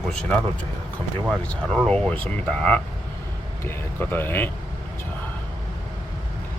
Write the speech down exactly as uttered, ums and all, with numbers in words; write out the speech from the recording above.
신화도 큼지막하게 잘 올라오고 있습니다. 깨끗해. 자.